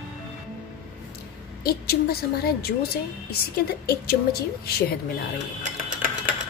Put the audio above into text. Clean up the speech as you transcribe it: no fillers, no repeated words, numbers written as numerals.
1 चम्मच हमारा जूस है, इसी के अंदर 1 चम्मच ही शहद मिला रही हूँ।